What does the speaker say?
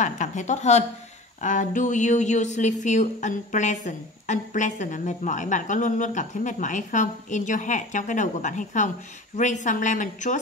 Bạn cảm thấy tốt hơn. Do you usually feel unpleasant? Unpleasant là mệt mỏi. Bạn có luôn luôn cảm thấy mệt mỏi hay không? In your head, trong cái đầu của bạn hay không? Drink some lemon juice.